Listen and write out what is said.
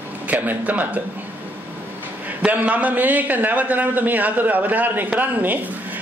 කැමැත්ත මත. දැන් මම මේක නැවත නැවත මේ හතර අවධාරණය කරන්නේ.